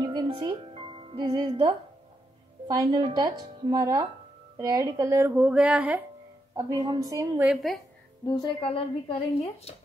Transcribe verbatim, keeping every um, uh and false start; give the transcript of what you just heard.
You can see this is the final touch, हमारा red colour हो गया है। अभी हम सेम वे पे दूसरे कलर भी करेंगे।